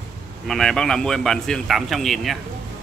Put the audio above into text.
Mà này bác nào mua em bán riêng 800.000 nhé.